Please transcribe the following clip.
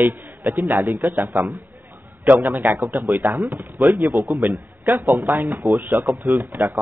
Đó chính là liên kết sản phẩm. Trong năm 2018, với nhiệm vụ của mình, các phòng ban của Sở Công Thương đã có.